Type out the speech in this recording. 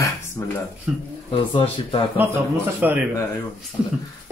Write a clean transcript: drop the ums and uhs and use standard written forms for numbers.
بسم الله. إذا صار شيء بتعرف. ما تخاف، المستشفى قريبة. أيوه، بسم الله.